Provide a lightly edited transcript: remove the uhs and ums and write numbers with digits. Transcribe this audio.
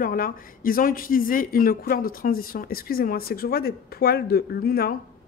Là, ils ont utilisé une couleur de transition. Excusez-moi, c'est que je vois des poils de Luna.